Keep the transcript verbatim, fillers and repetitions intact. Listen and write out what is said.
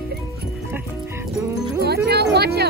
Watch out, watch out.